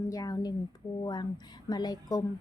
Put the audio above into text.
ยาว1พวง มาลัยกลม